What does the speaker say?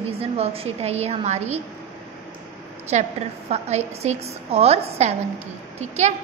Revision worksheet है ये हमारी चैप्टर 6 और 7 की, ठीक है।